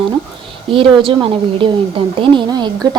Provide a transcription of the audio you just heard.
ఈరోజు మన వీడియో ఏంటంటే, నేను ఎగ్.